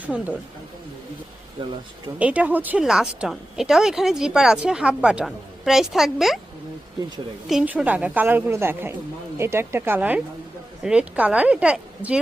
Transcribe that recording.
সুন্দর। এটা হচ্ছে লাস্ট অন, এটাও এখানে জিপার আছে, half button. Price থাকবে 300 টাকা। 300 টাকা। কালারগুলো দেখাই। এটা একটা colour, red colour, এটা।